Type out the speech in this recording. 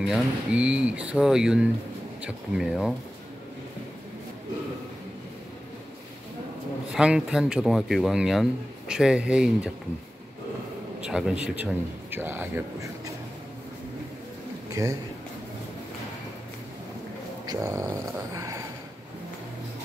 이서윤 작품이에요. 상탄초등학교 6학년 최혜인 작품. 작은 실천이 쫙 이렇게 쫙.